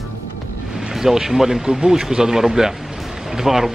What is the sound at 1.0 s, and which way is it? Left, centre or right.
Speech, centre.